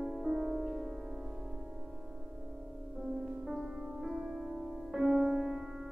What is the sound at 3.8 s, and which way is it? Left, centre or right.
Music, centre.